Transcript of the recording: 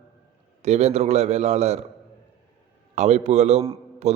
தேவேந்திரகுல வேளாளர் அமைப்புகளும்.